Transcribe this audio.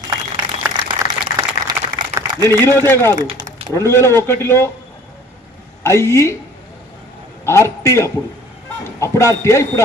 నేను ఈరోజే కాదు, 2001లో ఐఈఆర్టీ, అప్పుడు ఆర్టీఐ, ఇప్పుడు.